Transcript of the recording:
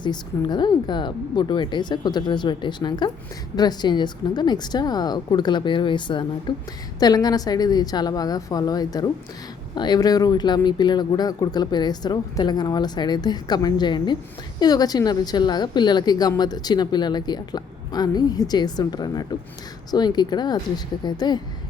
తీసుకున్నాను కదా, ఇంకా బొట్టు పెట్టేసి కొత్త డ్రెస్ పెట్టేసినాక డ్రెస్ చేంజ్ చేసుకున్నాక నెక్స్ట్ కుడుకల పేరు వేస్తుంది అన్నట్టు. తెలంగాణ సైడ్ ఇది చాలా బాగా ఫాలో అవుతారు. ఎవరెవరు ఇట్లా మీ పిల్లలకు కూడా కుడుకల పేరు వేస్తారో తెలంగాణ వాళ్ళ సైడ్ అయితే కమెంట్ చేయండి. ఇది ఒక చిన్న రిచువల్ లాగా పిల్లలకి గమ్మత్, చిన్న పిల్లలకి అట్లా అని చేస్తుంటారు అన్నట్టు. సో ఇంక ఇక్కడ త్రిషికకి అయితే.